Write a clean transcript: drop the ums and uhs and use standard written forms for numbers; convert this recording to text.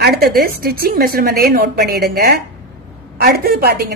அடுத்தது stitching மெஷர்மெண்ட்டையும் note பண்ணிடுங்க. அடுத்தது பாத்தீங்கன்னா.